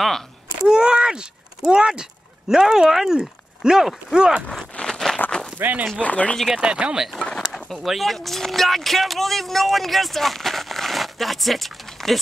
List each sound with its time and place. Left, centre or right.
0.7 s speech: centre
4.8 s a sound: centre
5.6 s speech: right
5.9 s speech: left
6.5 s speech: right
7.2 s a sound: centre
7.7 s speech: centre